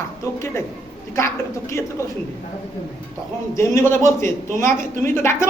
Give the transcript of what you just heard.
তোকে ডাকবি, তুই কাক ডাকবি, তো কে তোর কথা শুনবি? তখন যেমনি কথা বলছে তোমাকে, তুমি তো ডাকতে।